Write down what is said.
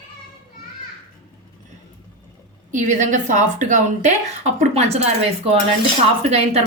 ఈ విధంగా సాఫ్ట్గా ఉంటే అప్పుడు పంచదార వేసుకోవాలండి. సాఫ్ట్గా అయిన తర్వాత.